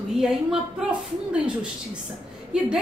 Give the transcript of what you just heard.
Em uma profunda injustiça e